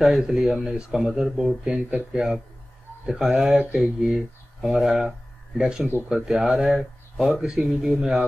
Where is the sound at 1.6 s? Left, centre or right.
Centre.